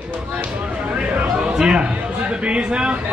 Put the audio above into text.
Yeah. Is it the bees now?